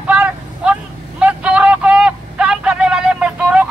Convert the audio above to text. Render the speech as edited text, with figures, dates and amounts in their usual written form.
पर उन मजदूरों को, काम करने वाले मजदूरों।